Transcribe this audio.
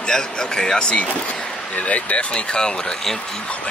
That's okay, I see. Yeah, they definitely come with an empty